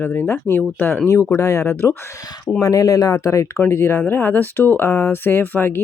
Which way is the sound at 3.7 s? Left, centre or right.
Left.